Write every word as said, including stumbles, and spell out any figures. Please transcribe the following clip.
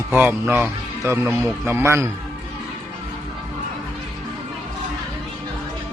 พร้อมเนาะเติมน้ำหมกน้ำมัน